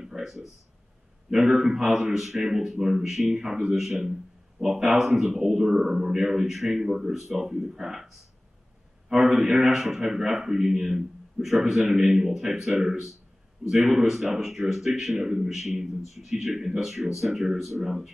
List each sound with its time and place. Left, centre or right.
0.0 s a sound: centre
1.3 s speech: centre
13.7 s speech: centre